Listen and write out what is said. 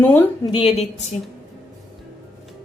নুন দিয়ে দিচ্ছি।